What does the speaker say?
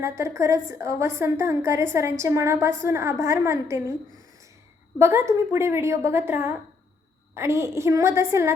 तर खरंच वसंत हंकारे सरांचे मनापासून आभार मानते मी. बघा तुम्ही पुढे व्हिडिओ बघत राहा आणि हिंमत असेल ना.